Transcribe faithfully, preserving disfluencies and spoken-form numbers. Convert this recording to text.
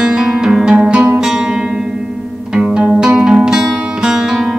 (no speech)